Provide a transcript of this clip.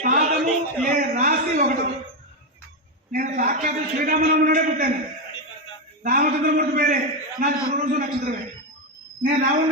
పాదము ఏ రాశి ఒకటి. నేను సాక్షాత్తు శ్రీరామనవమి నాడే పుట్టాను. రామచంద్రమూర్తి పేరే, నాది పునర్వసు నక్షత్రమే. నేను రావణ.